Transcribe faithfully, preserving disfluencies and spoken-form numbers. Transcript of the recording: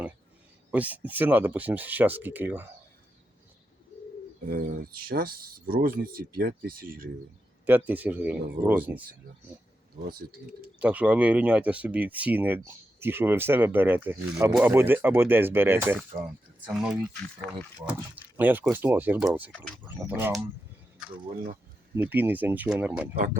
Ось ціна, допустим, зараз скільки його? Зараз в розниці п'ять тисяч гривень. п'ять тисяч гривень Да, в розниці. Да. двадцять літрів. Так що, а ви рівняйте собі ціни, ті, що ви в себе берете, або, або, де, або десь берете. Десиканти. Це новітній прилипач. Ну, я ж користувався, я ж брав цей прилипач. Да, довольно. Не піниться, нічого, нормально. А.